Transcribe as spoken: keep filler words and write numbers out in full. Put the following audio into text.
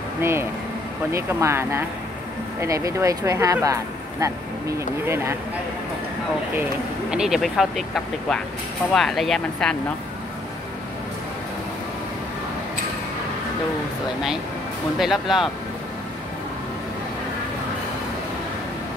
นี่คนนี้ก็มานะ ไปไหนไปด้วยช่วยห้าบาทนั่นมีอย่างนี้ด้วยนะ โอเค อันนี้เดี๋ยวไปเข้า TikTok ดีกว่าเพราะว่าระยะมันสั้นเนาะ ดูสวยไหมหมุนไปรอบๆ